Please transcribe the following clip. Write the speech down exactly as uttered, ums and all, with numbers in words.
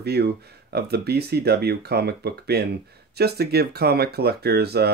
Review of the B C W comic book bin, just to give comic collectors uh,